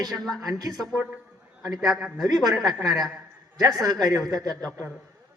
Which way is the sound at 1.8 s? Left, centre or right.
Centre.